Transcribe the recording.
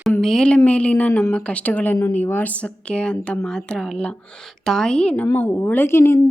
ಮೇಲೆ ಮೇಲಿನ ನಮ್ಮ ಕಷ್ಟಗಳನ್ನು ನಿವಾರಿಸೋಕ್ಕೆ ಅಂತ ಮಾತ್ರ ಅಲ್ಲ, ತಾಯಿ ನಮ್ಮ ಒಳಗಿನಿಂದ.